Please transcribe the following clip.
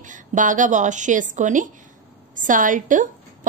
బాగా వాష్ చేసుకొని సాల్ట్,